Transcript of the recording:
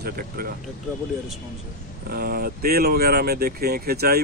Tractor का? Tractor का बढ़िया रिस्पॉन्स है। तेल वगैरह में देखें, खिंचाई।